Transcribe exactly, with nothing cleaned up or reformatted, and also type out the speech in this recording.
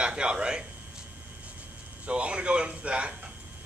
Back out, right? So I'm gonna go into that.